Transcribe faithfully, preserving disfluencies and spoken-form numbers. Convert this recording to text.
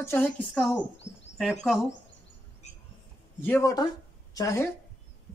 चाहे किसका हो, टैप का हो, ये वाटर चाहे।